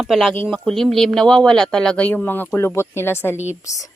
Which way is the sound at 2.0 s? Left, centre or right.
Left.